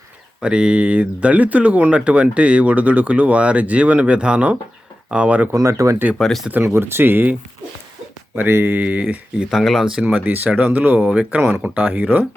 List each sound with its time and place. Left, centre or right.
0.4 s speech: centre
5.6 s speech: right
6.1 s speech: centre
6.7 s speech: right
8.4 s speech: right
9.5 s speech: centre
9.8 s speech: centre
10.2 s speech: right